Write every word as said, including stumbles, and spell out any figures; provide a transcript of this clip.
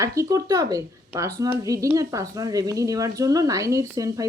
আর কি করতে হবে? পার্সোনাল রিডিং আর পার্সোনাল রেমেডি নেওয়ার জন্য nine eight seven five.